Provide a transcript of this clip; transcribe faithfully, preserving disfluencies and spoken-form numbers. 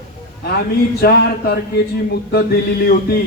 आम्ही चार तारखेची मुदत दिलेली होती.